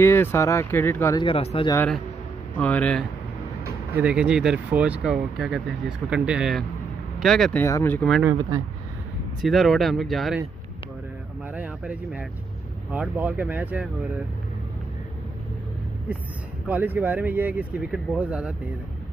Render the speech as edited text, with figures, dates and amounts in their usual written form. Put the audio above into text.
ये सारा cadet college का रास्ता जा रहा है। और ये देखें जी इधर फ़ौज का वो क्या कहते हैं जिसको कंटे क्या कहते हैं यार, मुझे कमेंट में बताएं। सीधा रोड है, हम लोग जा रहे हैं। और हमारा यहाँ पर है जी match, hard ball का मैच है। और इस कॉलेज के बारे में ये है कि इसकी विकेट बहुत ज़्यादा तेज़ है।